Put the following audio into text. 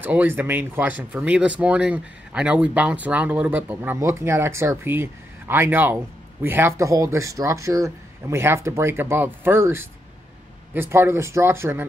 Always the main question for me this morning. I know we bounced around a little bit, but when I'm looking at XRP, I know we have to hold this structure and we have to break above first this part of the structure and then